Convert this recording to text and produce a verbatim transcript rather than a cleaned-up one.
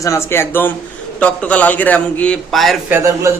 আজকে একদম টকটকা লাল গিরা, এমনকি পায়ের ফেদার গুলো।